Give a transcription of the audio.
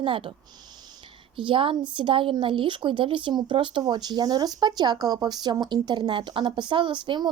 Я сідаю на ліжко і дивлюсь йому просто в очі. Я не розпатякала по всьому інтернету, а написала своєму.